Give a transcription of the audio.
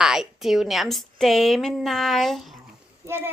Ej, det er jo nærmest damenegl. Ja, det.